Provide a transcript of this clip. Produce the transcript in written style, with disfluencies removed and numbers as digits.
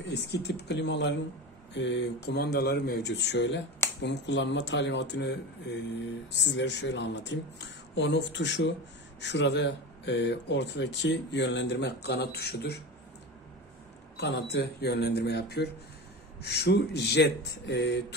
Eski tip klimaların kumandaları mevcut şöyle. Bunun kullanma talimatını sizlere şöyle anlatayım. On off tuşu şurada ortadaki yönlendirme kanat tuşudur. Kanatı yönlendirme yapıyor. Şu jet.